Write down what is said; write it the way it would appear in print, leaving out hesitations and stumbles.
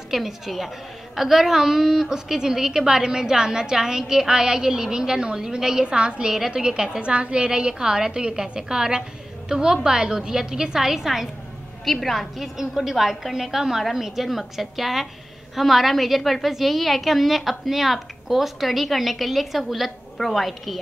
Chemistry है। अगर हम उसकी ज़िंदगी के बारे में जानना चाहें कि आया ये लिविंग है, नॉन लिविंग है, ये सांस ले रहा है तो ये कैसे सांस ले रहा है, ये खा रहा है तो ये कैसे खा रहा है, तो वो बायोलॉजी है। तो ये सारी साइंस की ब्रांचेस, इनको डिवाइड करने का हमारा मेजर मकसद क्या है? हमारा मेजर पर्पस यही है कि हमने अपने आप को स्टडी करने के लिए एक सहूलत प्रोवाइड की है।